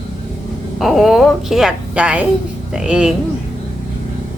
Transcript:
โอ้โหเครียดใจตัวเอง